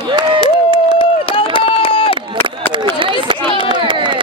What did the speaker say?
Nice teamwork.